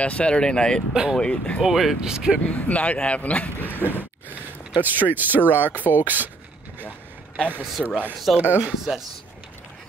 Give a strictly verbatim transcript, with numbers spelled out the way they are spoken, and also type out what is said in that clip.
Yeah, Saturday night. Oh wait. Oh wait, just kidding. Not happening. That's straight Ciroc, folks. Yeah. Apple Ciroc. Celebrate success.